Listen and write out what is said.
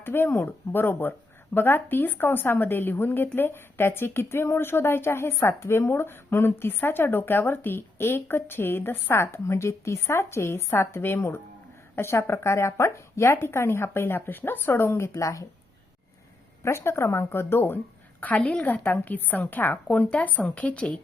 सातवे मूळ बरोबर. बघा, 30 कंसामध्ये लिहून घेतले, त्याचे कितवे मूळ शोधायचे आहे? सातवे मूळ. म्हणून 30च्या डोक्यावरती 1/7 म्हणजे 30चे सातवे मूळ. अशा प्रकारे आपण या ठिकाणी हा पहिला प्रश्न सोडवून घेतला आहे. प्रश्न क्रमांक 2, खालील घातांकित संख्या कोणत्या संख्येचे?